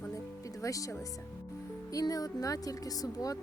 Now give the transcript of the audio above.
Вони підвищилися. І не одна тільки субота.